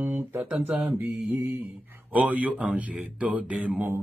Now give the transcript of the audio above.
Tata Nzambi, oyo ange to démon.